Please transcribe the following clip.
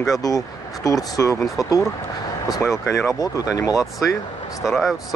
Году в Турцию, в Инфотур. Посмотрел, как они работают, они молодцы, стараются.